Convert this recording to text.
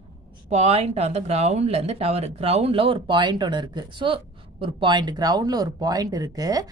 Point on the கிரவுண்ட்லேருந்து tower, கிரவுண்டில் ஒரு point ஒன்று இருக்குது. ஸோ ஒரு பாயிண்ட், கிரவுண்டில் ஒரு பாயிண்ட் இருக்குது.